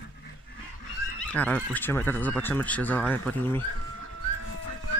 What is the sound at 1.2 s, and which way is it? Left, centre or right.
Speech, centre.